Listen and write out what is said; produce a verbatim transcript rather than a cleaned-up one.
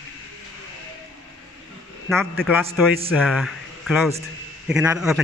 Now the glass door is uh, closed. You cannot open.